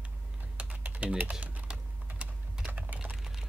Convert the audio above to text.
Init.